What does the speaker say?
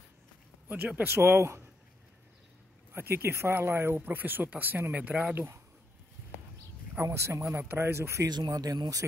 Bom dia, pessoal. Aqui quem fala é o professor Taciano Medrado. Há uma semana atrás eu fiz uma denúncia.